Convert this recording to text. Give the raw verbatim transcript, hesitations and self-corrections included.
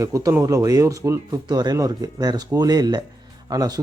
குத்தனூரில் ஒரே ஒரு school fifth வரையிலும் இருக்குது, வேறு ஸ்கூலே இல்லை. ஆனால்.